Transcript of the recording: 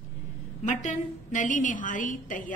Mutton नली निहारी तैयार।